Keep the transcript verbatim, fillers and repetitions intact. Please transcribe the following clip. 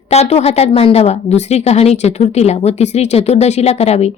तातू हातात बांधावा. दुसरी कहाणी चतुर्थीला व तिसरी चतुर्दशीला करावी.